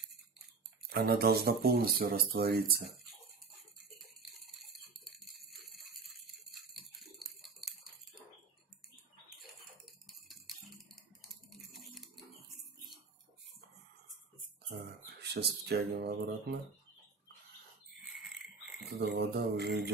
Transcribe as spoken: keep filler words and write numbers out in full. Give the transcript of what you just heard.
Она должна полностью раствориться. Так, сейчас втягиваем обратно. Вот эта вода уже идет.